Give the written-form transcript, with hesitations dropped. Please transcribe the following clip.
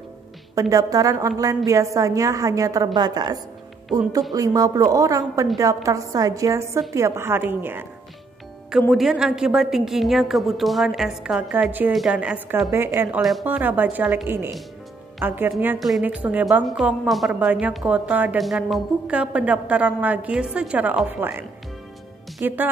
Pendaftaran online biasanya hanya terbatas untuk 50 orang pendaftar saja setiap harinya. Kemudian akibat tingginya kebutuhan SKKJ dan SKBN oleh para bacaleg ini, akhirnya Klinik Sungai Bangkong memperbanyak kuota dengan membuka pendaftaran lagi secara offline. Kita